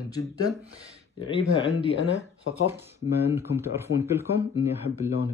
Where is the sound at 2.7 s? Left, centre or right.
Centre.